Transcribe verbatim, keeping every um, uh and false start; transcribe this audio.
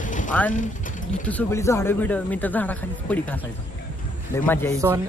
आणि इथं सगळी झाडं बिडं, मी तर झाडाखालीच पडी घासायचो, लय मजा यायची.